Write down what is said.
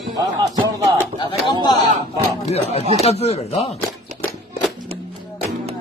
Palma sorda. Mira, aquí está de verdad.